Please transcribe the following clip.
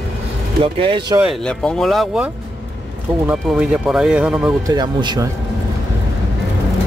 Lo que he hecho es, le pongo el agua, pongo una plumilla por ahí, eso no me gusta ya mucho, ¿eh?